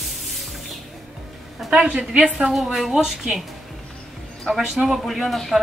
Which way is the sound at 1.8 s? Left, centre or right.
Right.